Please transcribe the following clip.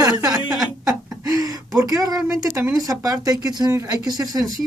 Sí. Porque era realmente también esa parte, hay que ser sensible.